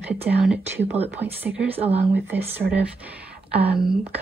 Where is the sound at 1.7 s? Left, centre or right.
Right.